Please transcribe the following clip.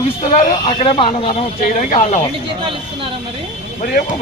ఇస్తున్నారు, అక్కడేమో అన్నదానం చేయడానికి వాళ్ళు వస్తున్నారు. మరి ఏమో.